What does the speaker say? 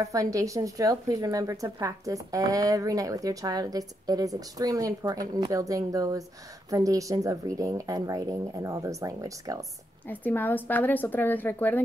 Our Fundations drill, please remember to practice every night with your child. It is extremely important in building those foundations of reading and writing and all those language skills. Estimados padres, otra vez recuerden.